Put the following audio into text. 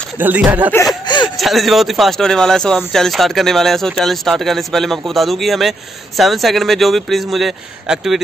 जल्दी आ जाते हैं। चैलेंज बहुत ही फास्ट होने वाला है। सो हम चैलेंज स्टार्ट करने वाले हैं। So challenge start करने से पहले मैं आपको बता दूं कि हमें 7 सेकंड में जो भी प्रिंस मुझे एक्टिविटी।